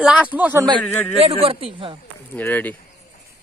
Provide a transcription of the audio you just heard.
Last motion ভাই, edu করতি। হ্যাঁ, রেডি।